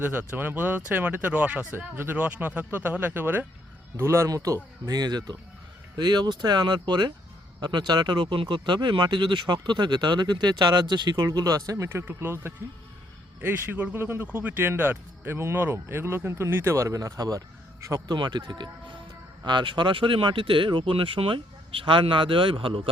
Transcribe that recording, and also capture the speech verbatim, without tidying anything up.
যাচ্ছে, মানে বোঝা যাচ্ছে এই মাটিতে রস আছে। যদি রস না থাকতো তাহলে একেবারে ধুলার মতো ভেঙে যেত। তো এই অবস্থায় আনার পরে আপনার চারাটা রোপণ করতে হবে। এই মাটি যদি শক্ত থাকে তাহলে কিন্তু এই চারার যে শিকড়গুলো আছে, মিঠু একটু ক্লোজ দেখি, এই শিকড়গুলো কিন্তু খুবই টেন্ডার এবং নরম, এগুলো কিন্তু নিতে পারবে না খাবার শক্ত মাটি থেকে। আর সরাসরি মাটিতে রোপণের সময় সার না দেওয়াই ভালো।